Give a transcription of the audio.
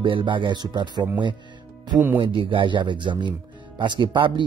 Bèl bagay sou platfòm mwen pou mwen degaje avèk zanmi m. Paske pa bliye.